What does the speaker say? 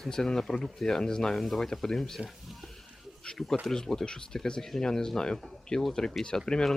Ціни на продукти я не знаю, ну давайте подивимося. Штука 3 злотих, що це таке за херня, не знаю. Кіло 3,50. Примерно.